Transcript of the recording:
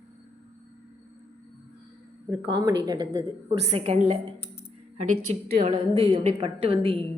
ஒரு காமெடி நடந்தது ஒரு செகண்டில். அப்படியே சிட்டு அவளை வந்து அப்படியே பட்டு வந்து.